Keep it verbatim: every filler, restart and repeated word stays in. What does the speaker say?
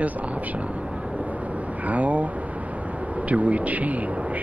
Is optional. How do we change?